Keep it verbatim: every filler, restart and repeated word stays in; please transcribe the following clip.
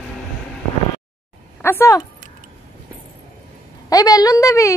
ଆସ, ଏଇ ବେଲୁନ ଦେବି।